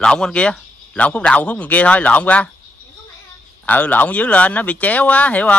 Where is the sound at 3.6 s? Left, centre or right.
Centre.